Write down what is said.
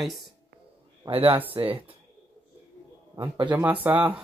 Mas vai dar certo. Não pode amassar.